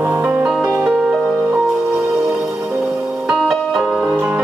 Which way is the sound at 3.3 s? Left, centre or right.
Centre.